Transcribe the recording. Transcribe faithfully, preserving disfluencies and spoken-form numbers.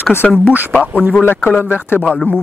Que ça ne bouge pas au niveau de la colonne vertébrale. Le mouvement